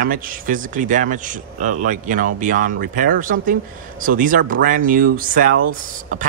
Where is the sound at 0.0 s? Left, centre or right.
Right.